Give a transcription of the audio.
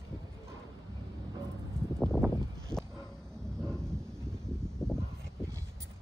(no speech)